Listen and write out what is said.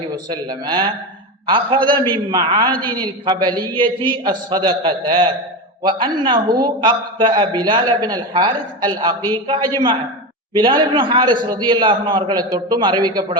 وسلم أخذ من معادن القبلية الصدقة وأنه أقطع بلال بن الحارث العقيقة أجمع. பிலால் இப்னு Harris ரலியல்லாஹு அன்ஹு அவர்களை தொட்டும் அறிவிக்கப்பட.